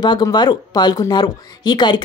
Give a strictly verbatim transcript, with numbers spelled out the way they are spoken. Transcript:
విభాగం వారు పాల్గొన్నారు. ఈ కార్యక్రమం.